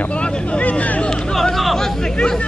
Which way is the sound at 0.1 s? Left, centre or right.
Left.